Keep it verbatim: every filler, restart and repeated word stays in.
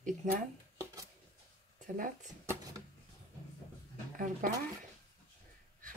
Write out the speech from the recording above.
اثنان، ثلاث، أربعة.